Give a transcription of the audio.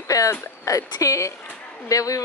Found a tent that we